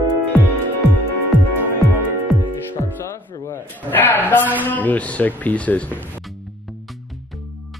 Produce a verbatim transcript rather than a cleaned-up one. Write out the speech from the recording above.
The sharps off or what? Those are sick pieces.